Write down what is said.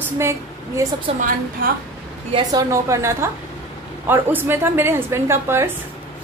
उसमें ये सब सामान था, येस और नो करना था, और उसमें था मेरे हस्बैंड का पर्स।